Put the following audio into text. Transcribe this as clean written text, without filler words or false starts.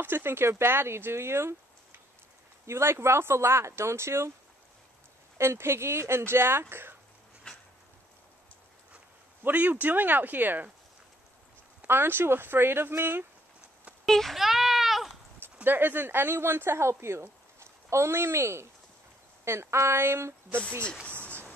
To think you're batty, do you? You like Ralph a lot, don't you? And Piggy and Jack? What are you doing out here? Aren't you afraid of me? No! There isn't anyone to help you. Only me. And I'm the beast.